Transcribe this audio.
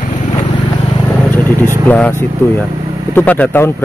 Oh, jadi di sebelah situ ya. Itu pada tahun